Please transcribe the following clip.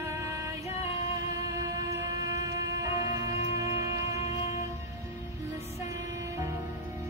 Listen.